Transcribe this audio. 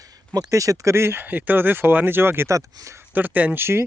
मग ते शेतकरी एकतर ते फवारणी जेव्हा घेतात तर त्यांची.